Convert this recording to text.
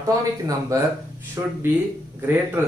Atomic number should be greater.